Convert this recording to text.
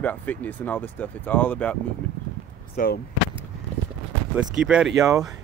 About fitness and all this stuff. It's all about movement. So let's keep at it, y'all.